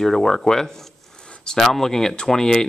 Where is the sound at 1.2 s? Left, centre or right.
Left.